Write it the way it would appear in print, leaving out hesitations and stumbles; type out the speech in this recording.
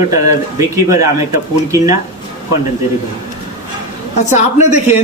বিক্রি করে আমি একটা ফোন কিনা কন্টেন্ট তৈরি করি। আচ্ছা, আপনি দেখেন।